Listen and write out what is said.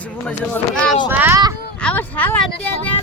বাবা, আবার সালাদ দিয়ে।